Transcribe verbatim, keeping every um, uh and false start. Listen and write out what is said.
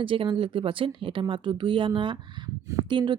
যে কানের দেখতে পাচ্ছেন এটা মাত্র দুই আনা তিন।